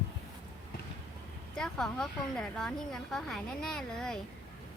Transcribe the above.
เจ้าของเขาคงเดือดร้อนที่เงินเขาหายแน่ ๆ เลย